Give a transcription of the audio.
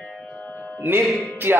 ನಿತ್ಯ.